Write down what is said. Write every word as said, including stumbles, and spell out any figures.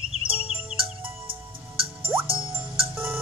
(no speech)